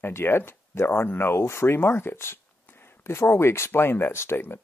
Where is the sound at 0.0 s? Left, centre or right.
Left.